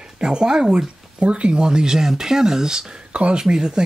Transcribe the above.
Now, why would working on these antennas cause me to think